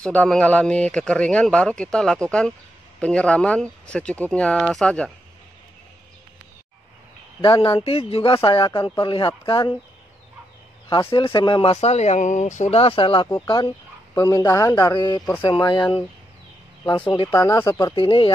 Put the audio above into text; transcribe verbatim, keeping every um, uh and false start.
Sudah mengalami kekeringan, baru kita lakukan penyiraman secukupnya saja. Dan nanti juga saya akan perlihatkan hasil semai massal yang sudah saya lakukan pemindahan dari persemaian langsung di tanah seperti ini ya.